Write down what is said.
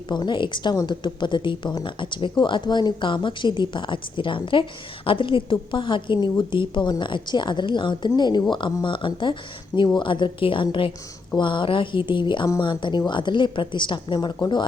ದೀಪವನ್ನು ಎಕ್ಸ್ಟ್ರಾ ಒಂದು ತುಪ್ಪದ ದೀಪವನ್ನು ಹಚ್ಚಬೇಕು. ಅಥವಾ ನೀವು ಕಾಮಾಕ್ಷಿ ದೀಪ ಹಚ್ತೀರಾ ಅಂದರೆ ಅದರಲ್ಲಿ ತುಪ್ಪ ಹಾಕಿ ನೀವು ದೀಪವನ್ನು ಹಚ್ಚಿ ಅದರಲ್ಲಿ ಅದನ್ನೇ ನೀವು ಅಮ್ಮ ಅಂತ ನೀವು ಅದಕ್ಕೆ ಅಂದರೆ ವಾರಾಹಿ ದೇವಿ ಅಮ್ಮ ಅಂತ ನೀವು ಅದರಲ್ಲೇ ಪ್ರತಿಷ್ಠಾಪನೆ ಮಾಡಿಕೊಂಡು.